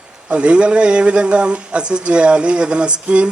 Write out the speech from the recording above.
లీగల్గా ఏ విధంగా అసిస్ట్ చేయాలి, ఏదైనా స్కీమ్.